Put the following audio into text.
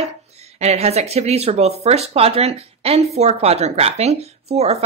And it has activities for both first quadrant and four quadrant graphing, 4 or